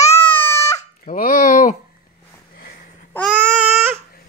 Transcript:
Hello?